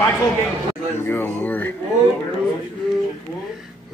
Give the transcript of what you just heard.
We got more.